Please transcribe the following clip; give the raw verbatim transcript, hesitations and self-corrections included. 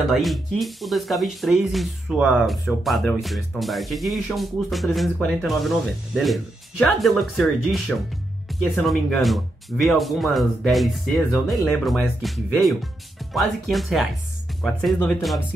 Aí que o dois K vinte e três em sua, seu padrão, em seu Standard Edition, custa trezentos e quarenta e nove reais e noventa centavos, beleza. Já a Deluxe Edition, que se eu não me engano veio algumas D L Cs, eu nem lembro mais o que que veio, quase quinhentos reais, quatrocentos e noventa e nove reais e